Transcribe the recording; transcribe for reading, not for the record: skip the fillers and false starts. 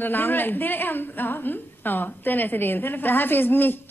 Namnen. Det är en, ja, mm. Ja, den är till din. Det här finns mycket.